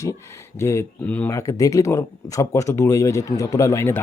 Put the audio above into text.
যে মাকে দেখলেই তোমার সব কষ্ট দূর হয়ে যাবে, যে তুমি যতটা লাইনে।